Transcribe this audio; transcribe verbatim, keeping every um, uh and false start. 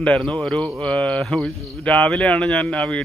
ഉണ്ടായിരുന്നു. ഒരു ആ, രാവിലെയാണ് ഞാൻ ആ വീഡിയോ.